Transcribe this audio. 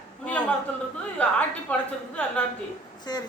புளிய மரத்தில் இருக்குது, ஆட்டி படைச்சிருக்குது எல்லாத்தையும். சரி.